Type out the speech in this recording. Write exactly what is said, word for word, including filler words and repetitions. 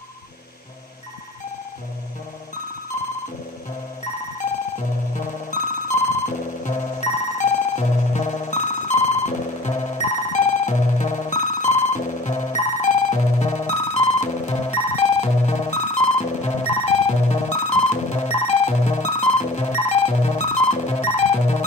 (no speech)